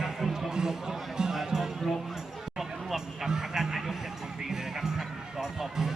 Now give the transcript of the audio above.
ชมรม ร่วมกับทางด้านนายกเทศมนตรีเลยนะครับท่านสท.